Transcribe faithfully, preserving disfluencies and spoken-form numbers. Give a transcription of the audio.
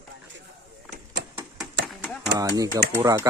Nah, ini gapura.